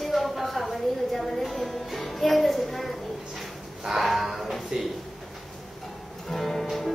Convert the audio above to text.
ชื่อโอปอค่ะวันนี้หนูจะมาเล่นเพลงเที่ยงคืน15 นาที 3 4